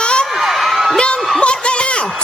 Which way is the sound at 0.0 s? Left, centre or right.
Left.